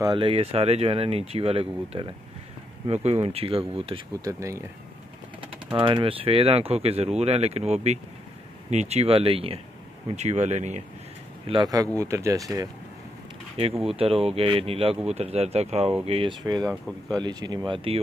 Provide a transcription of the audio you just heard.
काले, ये सारे जो है ना नीची वाले कबूतर हैं, इनमें कोई ऊंची का कबूतर शबूतर नहीं है। हाँ, इनमें सफ़ेद आंखों के ज़रूर हैं, लेकिन वो भी नीची वाले ही हैं, ऊंची वाले नहीं हैं। लाखा कबूतर जैसे है, ये कबूतर हो गया, ये नीला कबूतर जर्दा खा हो गया, ये सफ़ेद आंखों की काली चीनी मादी।